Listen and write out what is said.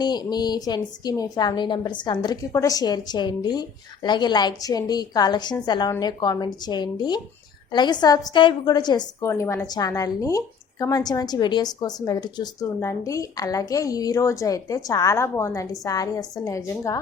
మీ ఫ్రెండ్స్కి, మీ ఫ్యామిలీ మెంబర్స్కి అందరికీ కూడా షేర్ చేయండి. అలాగే లైక్ చేయండి. కలెక్షన్స్ ఎలా ఉన్నాయో కామెంట్ చేయండి. అలాగే సబ్స్క్రైబ్ కూడా చేసుకోండి మన ఛానల్ని. ఇంకా మంచి మంచి వీడియోస్ కోసం ఎదురు చూస్తూ ఉండండి. అలాగే ఈరోజు అయితే చాలా బాగుందండి శారీ అసలు నిజంగా.